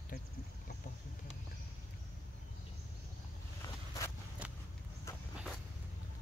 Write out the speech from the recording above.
Apa?